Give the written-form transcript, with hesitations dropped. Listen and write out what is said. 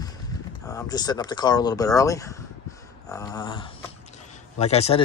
I'm just setting up the car a little bit early. Like I said,